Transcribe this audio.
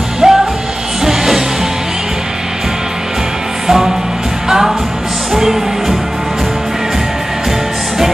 Fall asleep.